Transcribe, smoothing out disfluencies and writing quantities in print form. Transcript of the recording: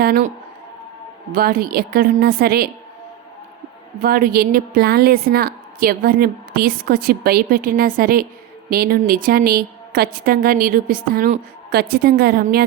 వాడు ఎక్కడున్నా సరే, వాడు ఎన్ని ప్లాన్లు వేసినా, ఎవరిని తీసుకొచ్చి భయపెట్టినా సరే నేను నిజాన్ని ఖచ్చితంగా నిరూపిస్తాను. ఖచ్చితంగా రమ్య.